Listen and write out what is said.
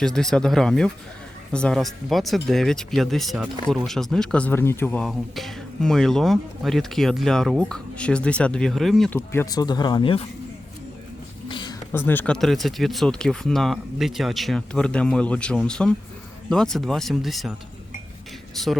60 грамів. Зараз 29,50. Хороша знижка, зверніть увагу. Мило рідке для рук 62 гривні, тут 500 грамів. Знижка 30% на дитяче тверде мило Джонсон 22,70.